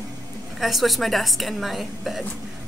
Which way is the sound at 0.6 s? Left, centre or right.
Centre.